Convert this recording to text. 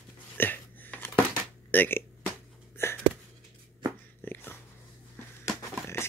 Okay. There you go. Alright.